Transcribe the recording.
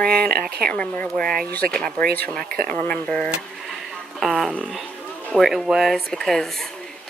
And I can't remember where I usually get my braids from. I couldn't remember where it was because